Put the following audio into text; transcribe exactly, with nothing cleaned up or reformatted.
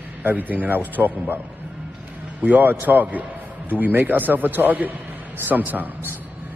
Everything that I was talking about. We are a target. Do we make ourselves a target? Sometimes.